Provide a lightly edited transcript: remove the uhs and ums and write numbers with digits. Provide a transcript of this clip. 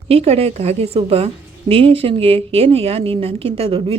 ಈ ಕಡೆ ಕಾಗೆ ಸುಬ್ಬ ದಿನೇಶನ್ಗೆ, ಏನಯ್ಯ ನೀನು ನನಗಿಂತ ದೊಡ್ಡ.